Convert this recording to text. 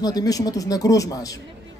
Να τιμήσουμε τους νεκρούς μας.